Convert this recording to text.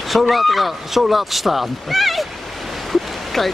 Zo laten staan. Nee. Goed, kijk.